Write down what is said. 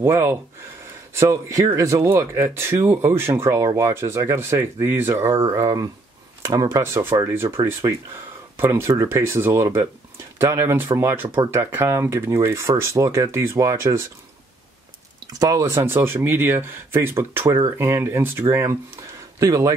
Well. So here is a look at two Oceancrawler watches. I gotta say, these are, I'm impressed so far. These are pretty sweet. Put them through their paces a little bit. Don Evans from WatchReport.com giving you a first look at these watches. Follow us on social media, Facebook, Twitter, and Instagram. Leave a like.